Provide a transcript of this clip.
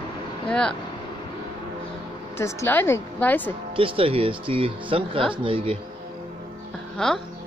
Ja. Das kleine Weiße. Das da hier ist die Sandgrasnelke. Aha.